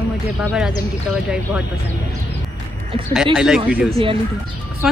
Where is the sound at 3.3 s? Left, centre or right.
Centre.